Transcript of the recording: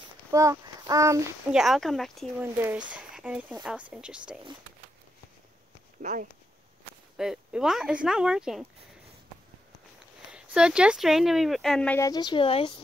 Well, yeah, I'll come back to you when there's anything else interesting. Bye. Wait, what? It's not working. So it just rained and my dad just realized.